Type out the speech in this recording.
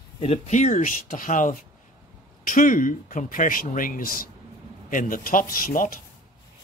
It appears to have two compression rings in the top slot.